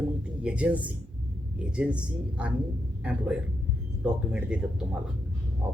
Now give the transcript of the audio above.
मग ती एजन्सी आणि एम्प्लॉयर डॉक्युमेंट देतात तुम्हाला.